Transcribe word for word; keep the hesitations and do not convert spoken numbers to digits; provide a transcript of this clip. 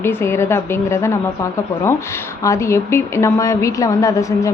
எப்படி செய்கிறது அப்படிங்கிறத நம்ம பார்க்க போகிறோம். அது எப்படி நம்ம வீட்டில் வந்து அதை செஞ்சோம்.